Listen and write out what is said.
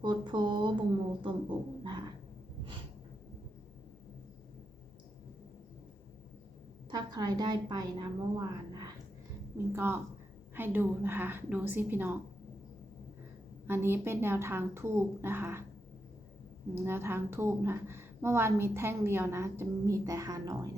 โพดโพบงโมตมโอนะคะ ถ้าใครได้ไปนะเมื่อวานนะ มันก็ให้ดูนะคะ ดูสิพี่น้อง อันนี้เป็นแนวทางทูบนะคะ แนวทางทูบนะ เมื่อวานมีแท่งเดียวนะ จะมีแต่ฮานอย